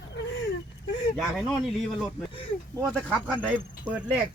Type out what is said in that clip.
อยากให้นอนนี่ลีว่ารถไหมบ่ว่าจะขับคันใดเปิดแรก